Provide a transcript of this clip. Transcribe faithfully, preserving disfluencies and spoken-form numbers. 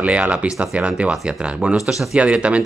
A la pista hacia adelante o hacia atrás. Bueno, esto se hacía directamente.